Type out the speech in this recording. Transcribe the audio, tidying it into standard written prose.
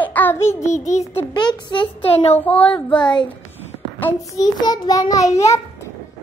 Avi Didi is the big sister in the whole world. And she said when I left.